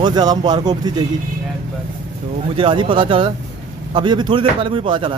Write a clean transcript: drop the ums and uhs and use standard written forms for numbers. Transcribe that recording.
बहुत ज़्यादा मुबारक हो भतीजे की। तो मुझे आज ही पता चला, अभी अभी थोड़ी देर पहले मुझे पता चला।